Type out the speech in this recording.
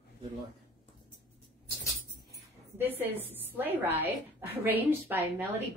Good luck. This is Sleigh Ride, arranged by Melody.